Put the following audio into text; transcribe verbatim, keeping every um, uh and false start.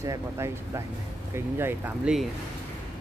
Xe có tay đẩy này, kính dày tám ly này.